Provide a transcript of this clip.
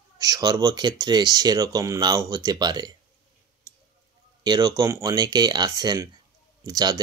সর্বক্ষেত্রে সেরকম নাও হতে পারে। এরকম অনেকেই আছেন যাদের।